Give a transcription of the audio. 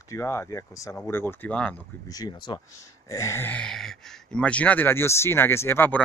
Coltivati, ecco, stanno pure coltivando qui vicino, insomma, immaginate la diossina che si evapora.